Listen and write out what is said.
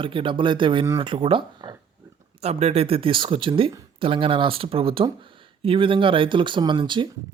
వారికి డబ్బులు అయితే వేయనున్నట్లు కూడా అప్డేట్ అయితే తీసుకొచ్చింది తెలంగాణ రాష్ట్ర ప్రభుత్వం. ఈ విధంగా రైతులకు సంబంధించి.